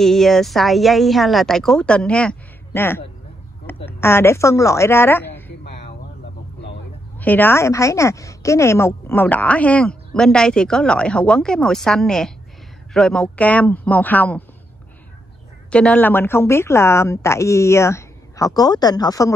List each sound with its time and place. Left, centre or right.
0.0 s a woman's voice: centre
7.2 s a woman's voice: centre
15.7 s speech: centre